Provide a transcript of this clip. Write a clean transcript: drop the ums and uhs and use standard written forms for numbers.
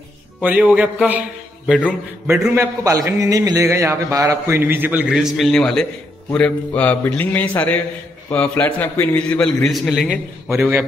और ये हो गया आपका बेडरूम। बेडरूम में आपको बालकनी नहीं मिलेगा, यहाँ पे बाहर आपको इनविजिबल ग्रिल्स मिलने वाले। पूरे बिल्डिंग में ही सारे फ्लैट्स में आपको इनविजिबल ग्रिल्स मिलेंगे। और ये हो गया।